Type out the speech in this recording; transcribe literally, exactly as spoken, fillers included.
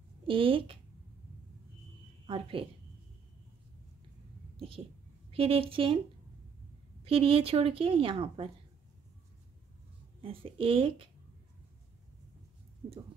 एक और फिर देखिए फिर एक चेन, फिर ये छोड़ के यहाँ पर ऐसे एक दो।